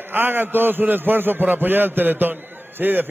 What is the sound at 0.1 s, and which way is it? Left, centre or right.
A man's voice, right.